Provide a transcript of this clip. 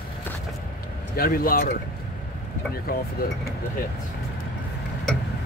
You gotta be louder when you're calling for the hits.